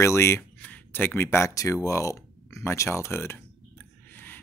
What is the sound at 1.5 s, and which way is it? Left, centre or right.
Speech, left.